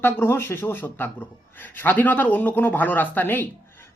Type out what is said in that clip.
সত্যাগ্রহ, শেষেও সত্যাগ্রহ। স্বাধীনতার অন্য কোনো ভালো রাস্তা নেই।